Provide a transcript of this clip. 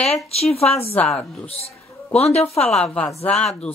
7 vazados. Quando eu falar vazados,